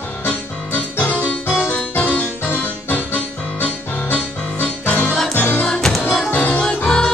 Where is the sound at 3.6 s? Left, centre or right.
Left.